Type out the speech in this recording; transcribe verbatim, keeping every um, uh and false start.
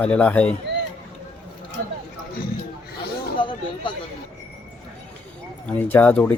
आलेला आहे. आणि ज्या जोडी.